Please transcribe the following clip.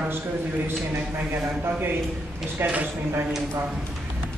Közgyűlésének megjelent tagjait és kedves mindannyiunkat!